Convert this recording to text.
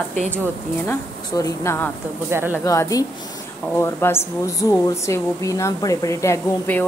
जो होती है ना, सॉरी नात वगैरह लगा दी और बस वो ज़ोर से, वो भी ना बड़े बड़े डैगों पे।